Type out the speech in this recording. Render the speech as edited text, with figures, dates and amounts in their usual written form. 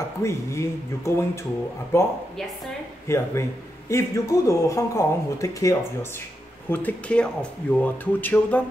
Agree you going to abroad? Yes, sir. He agree. If you go to Hong Kong, who take care of your two children?